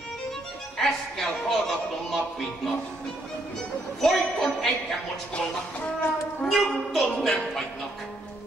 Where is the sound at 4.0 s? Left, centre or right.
Centre.